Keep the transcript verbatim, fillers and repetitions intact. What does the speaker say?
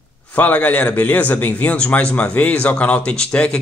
Fala galera, beleza? Bem-vindos mais uma vez ao canal Tentitech.